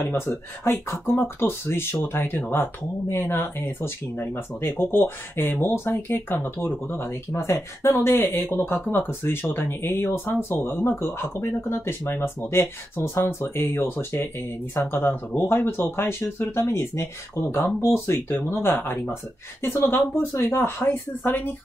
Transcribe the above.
ります。はい、角膜と水晶体というのは透明な組織になりますので、ここ、毛細血管が通ることができません。なので、この角膜水晶体に栄養酸素がうまく運べなくなってしまいますので、その酸素、栄養、そして、二酸化炭素、老廃物を回収するためにですね、この眼房水というものがあります。で、その眼房水が排出されにく